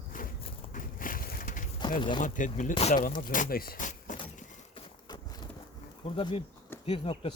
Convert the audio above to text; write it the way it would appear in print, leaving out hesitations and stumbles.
Her zaman tedbirli davranmak zorundayız. Burada bir püf noktası.